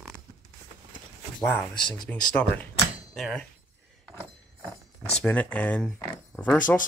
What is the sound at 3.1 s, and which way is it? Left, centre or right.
Speech, centre.